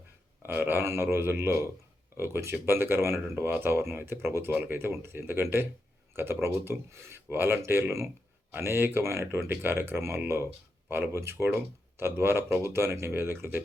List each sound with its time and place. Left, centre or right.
0.4 s speech: right
9.5 s speech: right